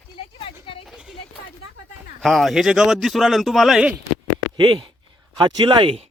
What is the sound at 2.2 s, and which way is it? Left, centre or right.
Speech, centre.